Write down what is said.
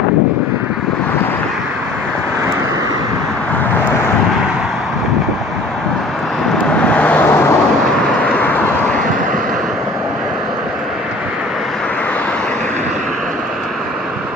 (no speech)